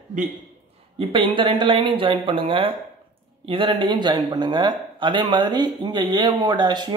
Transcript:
B. இப்போ இந்த ரெண்டு லைனையும் ஜாயின் பண்ணுங்கள், இதை ரெண்டையும் ஜாயின் பண்ணுங்கள். அதே மாதிரி இங்கே ஏஓ டேஷையும்.